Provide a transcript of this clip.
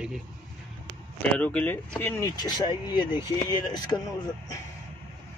देखिए पैरों के लिए ये नीचे से आएगी। ये देखिए ये इसका नोज़ल।